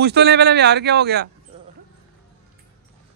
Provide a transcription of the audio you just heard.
पूछ तो ले पहले यार, क्या हो गया?